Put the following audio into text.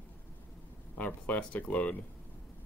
our plastic load.